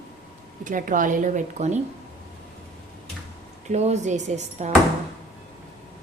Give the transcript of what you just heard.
ఇట్లా ట్రాలీలో పెట్టుకొని క్లోజ్ చేసేస్తా.